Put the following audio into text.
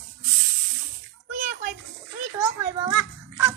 ผู้ใหญ่คอยพี่โทรคอยบอกว่า